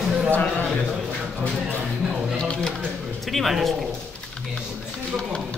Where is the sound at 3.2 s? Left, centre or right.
Centre.